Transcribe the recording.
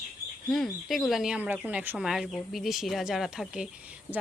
তো এগুলো নিয়ে আমরা কোনো এক সময় আসবো। বিদেশিরা যারা থাকে।